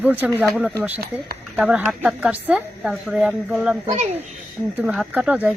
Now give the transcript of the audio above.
বলছে আমি যাবো না তোমার সাথে। তারপরে হাত টাত কাটছে। তারপরে আমি বললাম তো তুমি হাত কাটো যাই।